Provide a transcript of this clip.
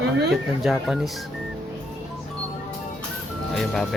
Ang cute ng Japanese. Ayun, babay.